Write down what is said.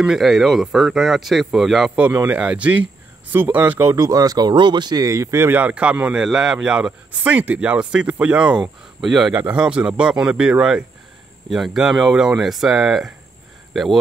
Me? Hey, that was the first thing I checked for. Y'all follow me on the IG, super underscore duper underscore Ruba shit. You feel me? Y'all caught me on that live and y'all synced it. Y'all synced it for your own. But yeah, I got the humps and a bump on the bit, right? Young Gummy over there on that side. That was.